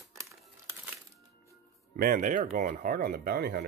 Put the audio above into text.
Man, they are going hard on the Bounty Hunter.